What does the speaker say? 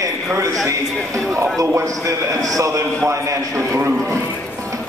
Courtesy of the Western and Southern Financial Group.